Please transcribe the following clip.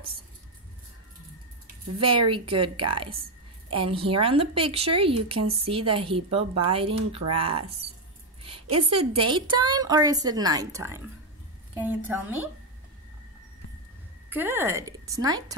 Very good, guys. And here on the picture, you can see the hippo biting grass. Is it daytime or is it nighttime? Can you tell me? Good, it's nighttime.